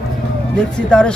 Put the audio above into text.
দেখছি তার।